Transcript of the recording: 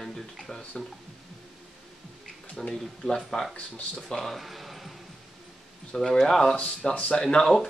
Minded person, because I need left backs and stuff like that. So there we are, that's setting that up.